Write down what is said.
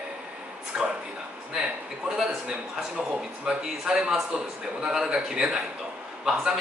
使われていたんですね。でこれがですね、もう端の方三つ巻きされますとですね、なかなか切れないと、ハサミ。